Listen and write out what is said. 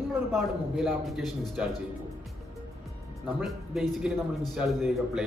നിങ്ങൾ ഒരുപാട് mobile application install ചെയ്യുമ്പോൾ നമ്മൾ ബേസിക്കലി ഇൻസ്റ്റാൾ ചെയ്യുക പ്ലേ